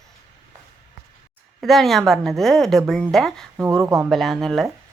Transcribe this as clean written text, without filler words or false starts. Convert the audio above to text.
ഇതാണ് ഞാൻ പറഞ്ഞത് ഡബിളിന്റെ 100 കോമ്പലാന്നുള്ളത്.